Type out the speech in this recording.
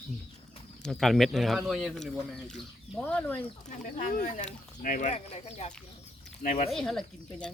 ต้องการเม็ดนะครับ หน่วยยังสนิทบ่แม่ให้กิน บ่หน่วย ไปพาหน่วยนั้น ในวัด แบ่งอะไรกันอยากกิน ในวัด เฮ้ยเฮาละกินเป็นหยัง